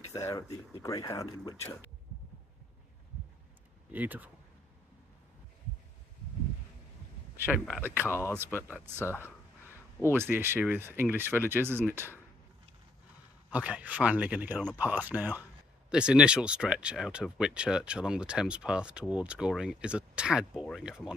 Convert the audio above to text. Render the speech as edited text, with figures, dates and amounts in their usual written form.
There at the Greyhound in Whitchurch. Beautiful. Shame about the cars, but that's always the issue with English villages, isn't it? Okay, finally going to get on a path now. This initial stretch out of Whitchurch along the Thames Path towards Goring is a tad boring, if I'm honest.